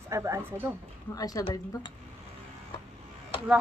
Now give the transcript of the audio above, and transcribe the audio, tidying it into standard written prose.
अब आइसक्यो। आइसा लगाइदिनु त। ल।